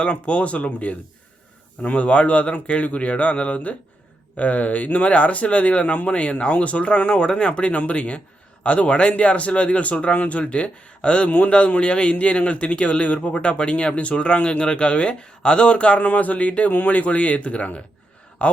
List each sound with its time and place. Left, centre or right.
0.0 s speech: left